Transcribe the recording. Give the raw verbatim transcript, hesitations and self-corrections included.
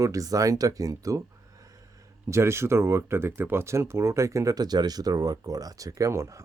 ডিজাইনটা কিন্তু জারি সুতার ওয়ার্কটা দেখতে পাচ্ছেন, পুরোটাই কিন্তু একটা জারি সুতার ওয়ার্ক করা আছে, কেমন?